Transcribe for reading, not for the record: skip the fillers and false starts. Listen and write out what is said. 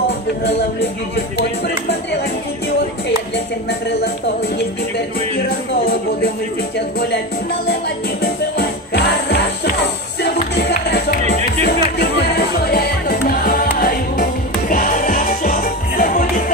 Выиграла в любви джекпот, присмотрелась путевка, я для всех накрыла стол. Есть и перчик, и рассол, будем мы сейчас гулять, наливать и выпивать. Хорошо, все будет хорошо, все будет хорошо, я это знаю. Хорошо, все будет.